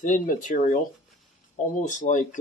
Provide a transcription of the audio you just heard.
Thin material, almost like